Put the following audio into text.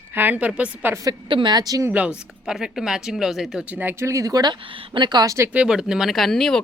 Hand purpose perfect matching blouse, perfect matching blouse అయితే వచ్చింది. యాక్చువల్గా ఇది కూడా మనకి కాస్ట్ ఎక్కువే పడుతుంది. మనకు అన్నీ.